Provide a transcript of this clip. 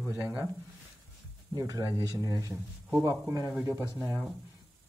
हो जाएगा neutralisation reaction. Hope आपको मेरा वीडियो पसंद आया हो।